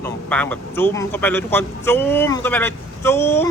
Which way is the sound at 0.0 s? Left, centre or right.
Centre.